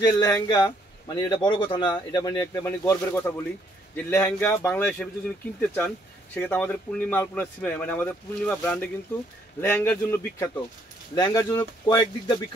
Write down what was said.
যে লেহেঙ্গা মানে এটা বড় কথা না, এটা মানে একটা মানে গর্বের কথা বলি যে লেহেঙ্গা বাংলাদেশের ভিতরে যদি কিনতে চান সেক্ষেত্রে আমাদের পূর্ণিমা আলপনা সিনেমা মানে আমাদের পূর্ণিমা ব্র্যান্ডে কিন্তু লেহেঙ্গার জন্য বিখ্যাত। লেহেঙ্গার জন্য কয়েক দিক দিয়ে বিখ্যাত।